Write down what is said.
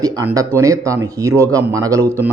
అండతోనే తాను హీరోగా మనగలుగుతున్నా.